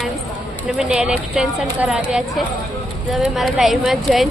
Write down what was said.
અને મેં nail extension કરાવ્યા છે. તમે મારા લાઈવમાં જોઈન.